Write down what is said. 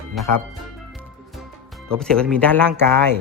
นะครับ ตัวพิเศษก็จะมีด้านร่างกาย